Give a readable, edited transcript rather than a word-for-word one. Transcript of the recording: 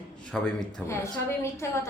সবই মিথ্যা বলেছে। হ্যাঁ, সবই মিথ্যা কথা।